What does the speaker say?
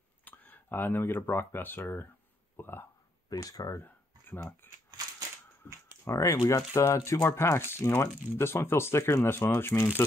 And then we get a Brock Boeser base card, Canuck. All right, we got two more packs. You know what? This one feels thicker than this one, which means this